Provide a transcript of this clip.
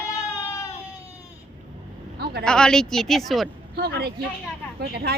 เอาก็ได้ เอาออริจิที่สุด เฮาก็ได้คลิปเพิ่นก็ถ่าย